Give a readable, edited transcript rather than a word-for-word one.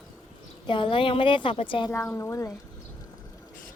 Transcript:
เดี๋ยวเรายังไม่ได้สับประแจรางนู้นเลย